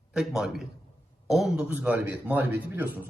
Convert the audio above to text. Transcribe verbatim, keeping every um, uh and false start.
Tek mağlubiyet. on dokuz galibiyet. Mağlubiyeti biliyorsunuz.